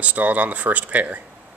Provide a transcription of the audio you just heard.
Installed on the first pair.